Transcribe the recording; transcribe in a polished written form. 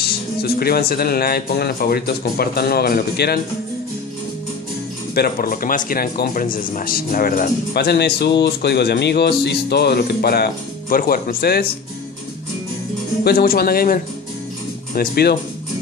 Suscríbanse, denle like, pónganle favoritos, compártanlo, hagan lo que quieran. Pero por lo que más quieran, cómprense Smash, la verdad. Pásenme sus códigos de amigos y todo lo que para poder jugar con ustedes. Cuídense mucho, banda gamer. Me despido.